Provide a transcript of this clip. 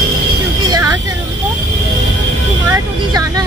क्योंकि यहाँ से हमको कुमारटोली जाना।